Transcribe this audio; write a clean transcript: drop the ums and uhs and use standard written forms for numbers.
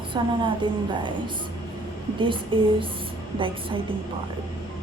Buksan na natin, guys. This is the exciting part.